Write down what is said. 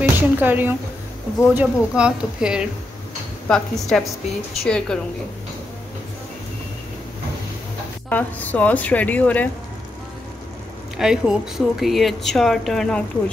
Preparation कर रही हूँ, वो जब होगा तो फिर बाकी स्टेप्स भी शेयर करूँगी। सॉस रेडी हो रहा है। I hope so कि ये अच्छा टर्न आउट हो।